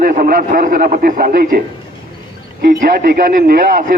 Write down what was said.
सम्राट सरसेनापती सांगायचे की ज्या ठिकाणी निळा असेल.